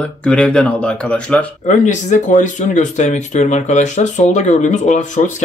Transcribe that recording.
Görevden aldı arkadaşlar. Önce size koalisyonu göstermek istiyorum arkadaşlar. Solda gördüğümüz Olaf Scholz.